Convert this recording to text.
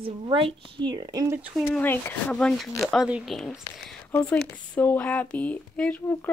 Right here, in between like a bunch of the other games. I was like so happy. Animal